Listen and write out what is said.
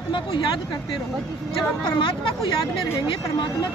को याद करते रहो। जब हम परमात्मा को याद में रहेंगे, परमात्मा।